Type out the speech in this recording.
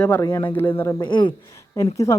പറയുകയാണെങ്കിൽ എന്ന് പറയുമ്പോൾ ഏയ് എനിക്ക്.